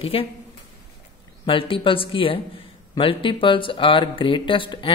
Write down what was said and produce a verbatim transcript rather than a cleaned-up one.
ٹھیک ہے۔ ملٹی پلز کی ہے؟ Multiples are greatest.